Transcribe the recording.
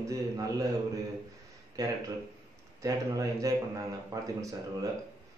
வந்து நல்ல ஒரு கேரக்டர். தேட்டர் நல்லா என்ஜாய் பண்ணாங்க பார்த்திபன் சார் ரோலை.